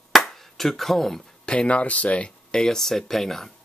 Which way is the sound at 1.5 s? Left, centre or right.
Left.